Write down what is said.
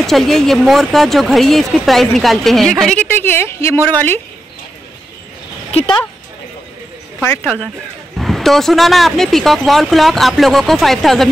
चलिए ये मोर का जो घड़ी है इसकी प्राइस निकालते हैं। ये घड़ी कितने की है ये मोर वाली? कितना? 5000। तो सुना ना आपने, peacock wall clock आप लोगों को 5000।